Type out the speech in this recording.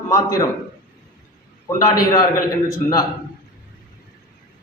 மாத்திரம் கொண்டாடுகிறார்கள் என்று சொன்னால்,